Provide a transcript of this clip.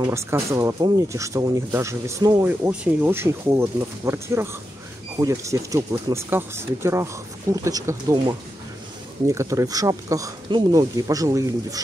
Вам рассказывала, помните, что у них даже весной, осенью очень холодно в квартирах. Ходят все в теплых носках, в свитерах, в курточках дома. Некоторые в шапках. Ну, многие пожилые люди в